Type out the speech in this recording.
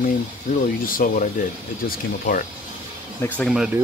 I mean, literally, you just saw what I did. It just came apart. Next thing I'm gonna do